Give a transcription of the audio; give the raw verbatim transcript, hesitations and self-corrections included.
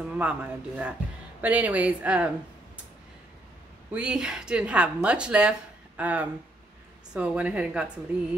My mom might do that. But anyways, um, we didn't have much left. Um, so I went ahead and got some of these.